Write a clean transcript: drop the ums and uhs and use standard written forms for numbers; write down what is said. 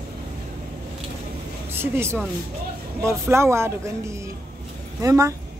See this one. But flower do gandi. Mema.